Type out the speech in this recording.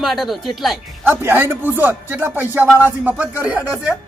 માટે તો ચેટલાય. આ પ્યાઈને પૂછો કેટલા પૈસા વાળા છે, મફત કરી હેડે છે.